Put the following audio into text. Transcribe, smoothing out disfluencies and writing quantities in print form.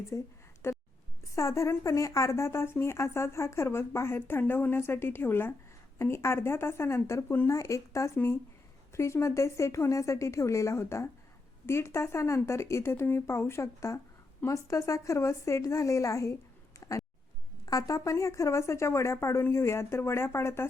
तर साधारणपणे अर्धा तास मी असाच हा खरवस बाहेर थंड होण्यासाठी ठेवला आणि अर्ध्या तासानंतर पुन्हा 1 तास मी फ्रीजमध्ये सेट होण्यासाठी ठेवलेला होता. 1.5 तासानंतर इथे तुम्ही पाहू शकता मस्त असा खरवस सेट झालेला आहे. आणि आता आपण ह्या खरवसाच्या वड्या पाडून घेऊया. तर वड्या पाडत